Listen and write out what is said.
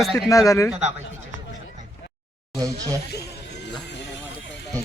व्यवस्थित नाही झाले. धावा इथे चेस होऊ शकतात. घ्यायची आहे.